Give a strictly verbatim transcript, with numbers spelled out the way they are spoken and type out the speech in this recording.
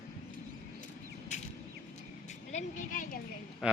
เล่นใกล้ๆกันเลย